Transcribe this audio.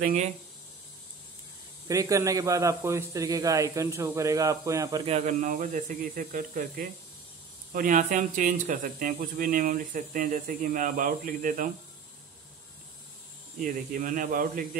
देंगे। क्लिक करने के बाद आपको इस तरीके का आइकन शो करेगा। आपको यहाँ पर क्या करना होगा, जैसे कि इसे कट करके और यहाँ से हम चेंज कर सकते हैं, कुछ भी नेम हम लिख सकते हैं। जैसे कि मैं अबाउट लिख देता हूँ, ये देखिए मैंने अबाउट लिख दिया।